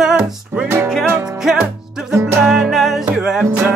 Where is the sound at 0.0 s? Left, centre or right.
Centre.